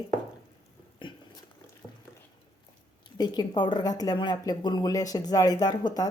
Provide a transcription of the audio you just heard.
Baking powder घातल्यामुळे आपले गुलगुले असे जाळीदार होतात.